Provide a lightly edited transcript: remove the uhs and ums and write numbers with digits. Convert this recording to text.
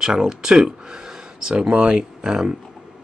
Channel 2. So my